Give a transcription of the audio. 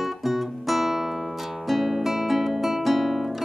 (no speech)